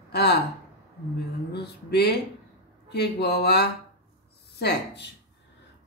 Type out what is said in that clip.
A menos B, que é igual a 7.